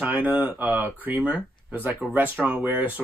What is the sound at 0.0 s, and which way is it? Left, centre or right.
Speech, right.